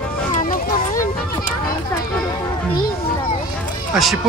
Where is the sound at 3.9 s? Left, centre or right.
Centre.